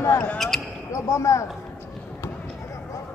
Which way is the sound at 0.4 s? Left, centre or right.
Centre.